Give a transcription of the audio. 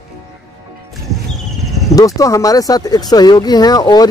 दोस्तों हमारे साथ एक सहयोगी हैं और।